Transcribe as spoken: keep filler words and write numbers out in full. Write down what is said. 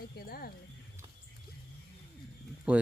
Hay que darle. Pues.